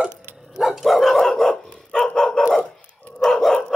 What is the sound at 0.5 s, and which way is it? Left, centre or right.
Dog, centre.